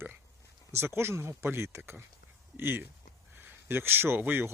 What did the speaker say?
За кожного політика. І якщо ви його